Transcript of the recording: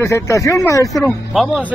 Presentación, maestro. Vamos.